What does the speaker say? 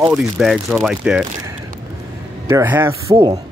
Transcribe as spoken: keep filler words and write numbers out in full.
All these bags are like that. They're half full.